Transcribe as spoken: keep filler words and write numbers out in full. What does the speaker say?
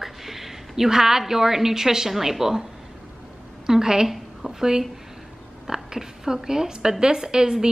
You have your nutrition label. Okay, hopefully that could focus. But this is the